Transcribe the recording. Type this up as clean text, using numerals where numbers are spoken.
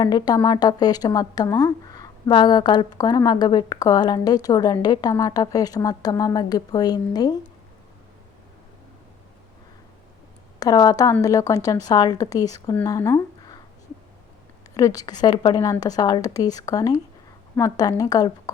అండి టమాటా పేస్ట్ మొత్తము బాగా కలుపుకొని మగ్గబెట్టుకోవాలండి. చూడండి, టమాటా పేస్ట్ మొత్తము మగ్గిపోయింది. తర్వాత అందులో కొంచెం సాల్ట్ తీసుకున్నాను. రుచికి సరిపడినంత సాల్ట్ తీసుకొని మొత్తాన్ని కలుపుకో.